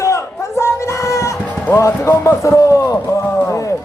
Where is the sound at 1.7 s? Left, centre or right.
Left.